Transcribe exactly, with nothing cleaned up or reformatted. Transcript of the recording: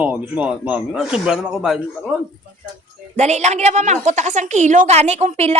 Oh, mismo, mami. Ah, sobra naman ako bayad karon. Dali lang gina pamangkot ta kasang kilo gani kung pila.